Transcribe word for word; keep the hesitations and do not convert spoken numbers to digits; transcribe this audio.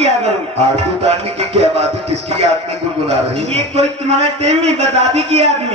किया करो। आरती उतारने की क्या बात है, किसकी याद में गुनगुना रही है? ये कोई तुम्हारा टाइम नहीं बस आप ही की याद में।